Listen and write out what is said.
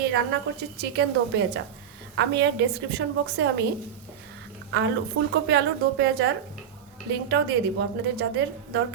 রান্না করছি চিকেন দো পেঁয়াজা। আমি এর ডেসক্রিপশন বক্সে আমি ফুলকপি আলুর দো পেঁয়াজার লিঙ্কটাও দিয়ে দিব, আপনাদের যাদের দরকার।